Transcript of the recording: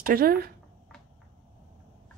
Did I?